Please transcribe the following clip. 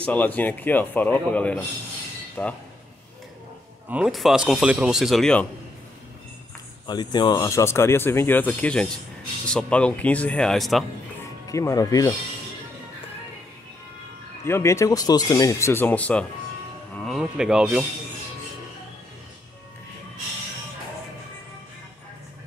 Saladinha aqui, ó, farofa, galera, tá? Muito fácil, como falei pra vocês ali, ó. Ali tem a churrascaria, você vem direto aqui, gente. Você só paga R$ 15, tá? Que maravilha. E o ambiente é gostoso também, gente, pra vocês almoçar. Muito legal, viu?